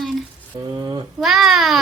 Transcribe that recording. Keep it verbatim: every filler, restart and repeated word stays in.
Mm. Wow!